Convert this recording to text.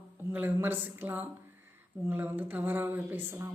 உங்களை விமர்சிக்கலாம், உங்களை வந்து தவறாக பேசலாம்.